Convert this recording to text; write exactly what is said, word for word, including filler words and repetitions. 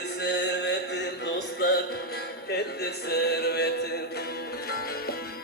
Servetim dostlar, kendi servetim.